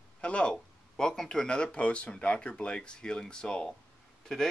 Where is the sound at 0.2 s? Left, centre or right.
Left.